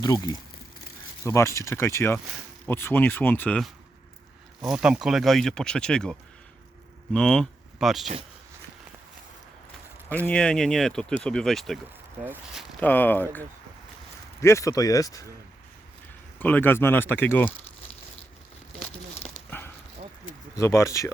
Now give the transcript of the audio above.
Drugi. Zobaczcie, czekajcie, ja odsłonię słońce. O, tam kolega idzie po trzeciego. No, patrzcie. Ale nie, nie, nie, to ty sobie weź tego. Tak? Tak. Wiesz, co to jest? Kolega znalazł takiego. Zobaczcie.